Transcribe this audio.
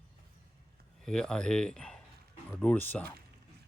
हे आहे अडुळसा.